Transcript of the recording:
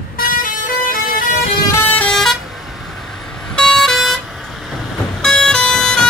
(no speech)